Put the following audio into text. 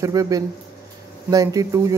रुपये बिल। 92।